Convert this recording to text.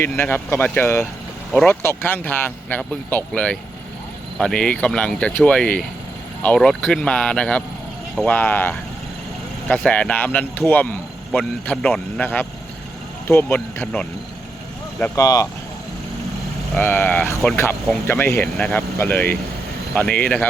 นะครับ ก็มาเจอรถตกข้างทางนะครับเพิ่งตกเลย ตอนนี้กำลังจะช่วยเอารถขึ้นมานะครับ เพราะว่า กระแสน้ำนั้นท่วมบนถนนนะครับ ท่วมบนถนน แล้วก็ คนขับคงจะไม่เห็นนะครับ ก็เลยตอนนี้นะครับ